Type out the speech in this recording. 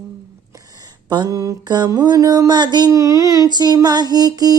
పంకమును మదించి మహికి.